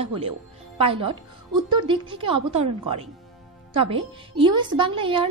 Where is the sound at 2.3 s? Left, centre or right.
Right.